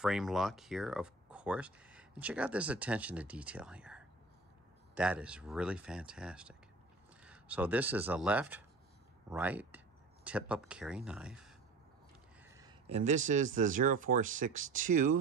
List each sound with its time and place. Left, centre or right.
0.0 s speech: centre
12.4 s a sound: centre
13.3 s speech: right